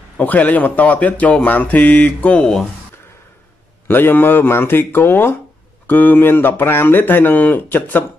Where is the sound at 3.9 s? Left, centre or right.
Left.